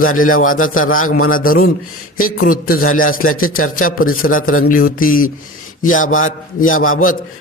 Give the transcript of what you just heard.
झालेल्या वादाचा राग मनात धरून हे कृत्य झाले असल्याचे चर्चा परिसरात रंगली होती. याबाबत.